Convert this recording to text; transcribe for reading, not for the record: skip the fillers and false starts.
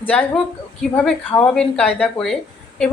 যাই হোক, কীভাবে খাওয়াবেন কায়দা করে।